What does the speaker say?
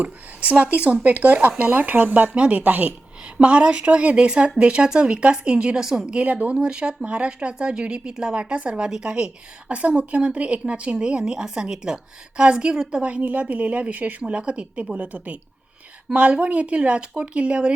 स्वाती सोनपेठकर आपल्याला ठळक बातम्या देत आहे. महाराष्ट्र हे देशाचं विकास इंजिन असून गेल्या 2 वर्षात महाराष्ट्राचा जीडीपीतला वाटा सर्वाधिक आहे, असं मुख्यमंत्री एकनाथ शिंदे यांनी आज सांगितलं. खासगी वृत्तवाहिनीला दिलेल्या विशेष मुलाखतीत ते बोलत होते. मालवण येथील राजकोट किल्ल्यावरील.